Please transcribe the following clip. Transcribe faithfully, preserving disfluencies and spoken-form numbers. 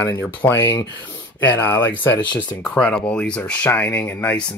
And you're playing. And uh, like I said, it's just incredible. These are shining and nice and